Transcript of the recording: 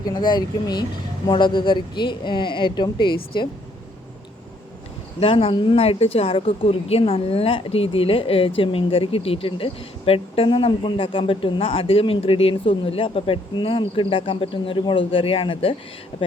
ായിരിക്കും ഈ മുളക് കറിക്ക് ഏറ്റവും ടേസ്റ്റ്. ഇതാ നന്നായിട്ട് ചാറൊക്കെ കുറുകി നല്ല രീതിയിൽ ചെമ്മീൻ കറി കിട്ടിയിട്ടുണ്ട്. പെട്ടെന്ന് നമുക്ക് ഉണ്ടാക്കാൻ പറ്റുന്ന, അധികം ഇൻഗ്രീഡിയൻസ് ഒന്നുമില്ല. അപ്പോൾ പെട്ടെന്ന് നമുക്ക് ഉണ്ടാക്കാൻ പറ്റുന്ന ഒരു മുളക് കറിയാണിത്. അപ്പോൾ.